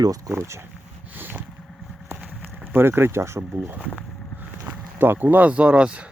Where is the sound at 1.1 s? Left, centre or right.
Right.